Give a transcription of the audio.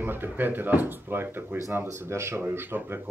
Imate pet Erasmus projekta koji znam da se dešavaju što preko